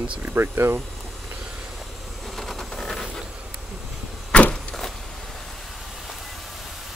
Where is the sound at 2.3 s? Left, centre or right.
Centre.